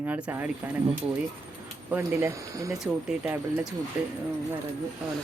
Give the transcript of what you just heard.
ചായ കുടിക്കാനൊക്കെ പോയി. അപ്പോൾ കണ്ടില്ലേ, ഇതിന്റെ ചൂട്ട്, ഈ ടേബിളിന്റെ ചൂട്ട് വിറക്.